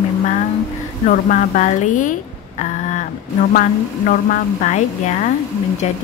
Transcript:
Memang normal balik, normal baik ya, menjadi.